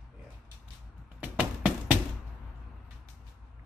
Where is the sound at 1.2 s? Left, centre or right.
Centre.